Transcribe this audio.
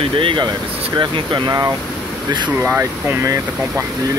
Vídeo aí, galera. Se inscreve no canal, deixa o like, comenta, compartilha.